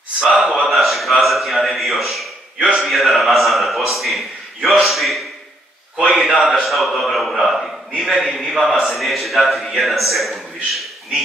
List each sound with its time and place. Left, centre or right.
0.2 s speech: centre
0.6 s a sound: centre
1.2 s a man's voice: centre
5.9 s a man's voice: centre
6.3 s a man's voice: centre